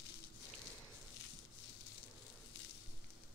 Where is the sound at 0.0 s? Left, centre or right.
Left.